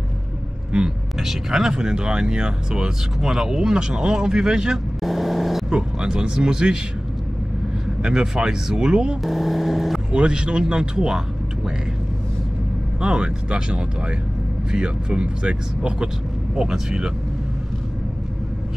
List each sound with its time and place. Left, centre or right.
1.2 s speech: centre
5.0 s vehicle: centre
5.7 s speech: centre
8.0 s speech: right
9.2 s speech: centre
10.1 s speech: right
13.0 s speech: right